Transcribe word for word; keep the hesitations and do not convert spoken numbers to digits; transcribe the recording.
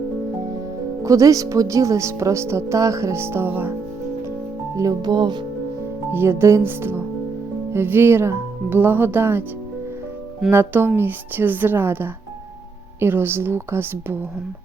Кудись поділась простота Христова, любов, єдинство, віра, благодать, натомість зрада і розлука з Богом.